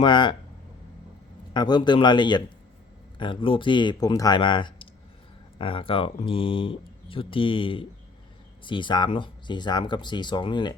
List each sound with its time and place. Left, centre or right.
0.0 s speech: centre
1.5 s speech: centre